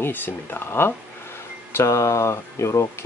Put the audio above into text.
있습니다. 자, 요렇게.